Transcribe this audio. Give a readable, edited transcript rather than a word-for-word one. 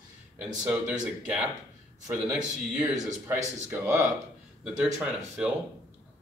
And so there's a gap for the next few years as prices go up that they're trying to fill.